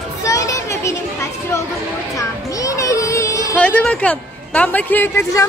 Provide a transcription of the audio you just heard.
Söyleyin ve benim kaç kilo olduğumu tahmin edin. Hadi bakalım. Ben bakiye yükleteceğim.